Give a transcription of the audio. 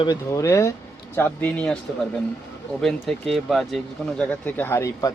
ধরে চাপ দিয়ে নিয়ে আসতে পারবেন ওভেন থেকে বা যে কোনো জায়গা থেকে হাঁড়ি।